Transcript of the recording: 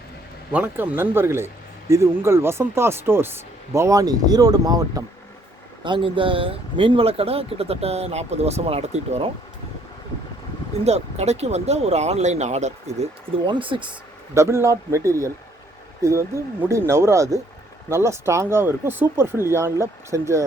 வணக்கம் நண்பர்களே, இது உங்கள் வசந்தா ஸ்டோர்ஸ், பவானி, ஈரோடு மாவட்டம். நாங்கள் இந்த மீன்வள கடை கிட்டத்தட்ட 40 வருஷமாக நடத்திட்டு வரோம். இந்த கடைக்கு வந்த ஒரு ஆன்லைன் ஆர்டர் இது. இது 16 double not material. இது வந்து முடி நவுறாது, நல்லா ஸ்ட்ராங்காகவும் இருக்கும். சூப்பர் ஃபில் யானில் செஞ்ச.